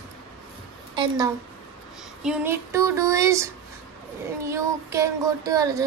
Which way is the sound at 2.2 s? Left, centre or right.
Centre.